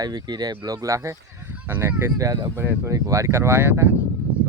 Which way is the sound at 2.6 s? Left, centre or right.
Right.